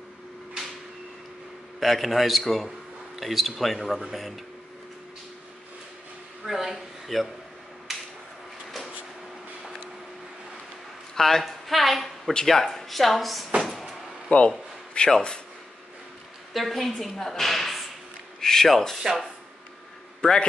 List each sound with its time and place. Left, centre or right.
1.8 s speech: centre
6.4 s speech: centre
7.9 s a sound: centre
11.1 s speech: centre
13.6 s cupboard open or close: centre
14.3 s a man's voice: left
16.5 s speech: centre
20.2 s a man's voice: left